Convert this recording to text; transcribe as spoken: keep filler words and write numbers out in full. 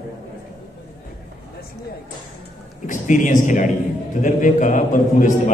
Experience खिलाड़ी है, तजर्बे का भरपूर इस्तेमाल।